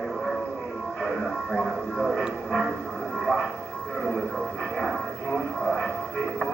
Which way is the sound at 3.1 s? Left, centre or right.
Centre.